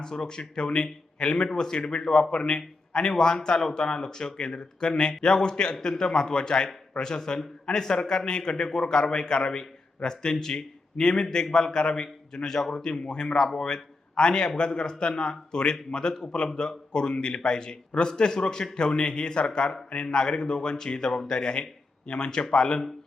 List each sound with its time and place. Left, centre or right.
0.0 s a man's voice: left